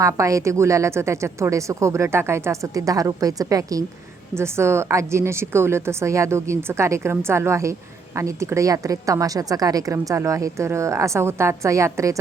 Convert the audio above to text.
माप आहे ते गुलालाचं, त्याच्यात थोडंसं खोबरं टाकायचं असं ते 10 रुपयाचं पॅकिंग. जसं आजीनं शिकवलं तसं ह्या दोघींचं कार्यक्रम चालू आहे आणि तिकडे यात्रेत तमाशाचा कार्यक्रम चालू आहे. तर असा होता आजचा यात्रेचा.